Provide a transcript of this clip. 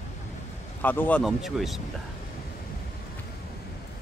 파도가 넘치고 있습니다.